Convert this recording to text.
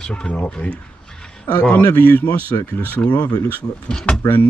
Up in a heartbeat. I never used my circular saw either. It looks like brand